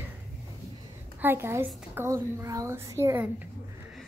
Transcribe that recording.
Hi guys, Golden Morales here, and